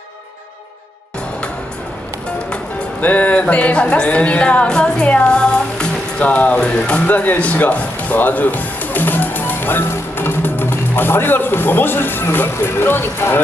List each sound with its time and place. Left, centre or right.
2.5 s speech: centre